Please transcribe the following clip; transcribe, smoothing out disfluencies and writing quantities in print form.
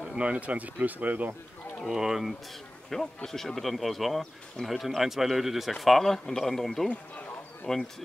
29 plus Räder. Und ja, das ist eben dann draus war. Und heute sind ein, zwei Leute das ja gefahren, unter anderem du. Und